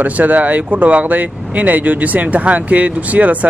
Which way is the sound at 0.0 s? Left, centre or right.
Right.